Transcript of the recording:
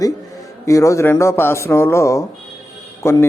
ఈరోజు రెండవ పాశ్రంలో కొన్ని